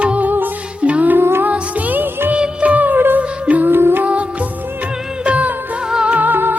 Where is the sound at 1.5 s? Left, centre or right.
Right.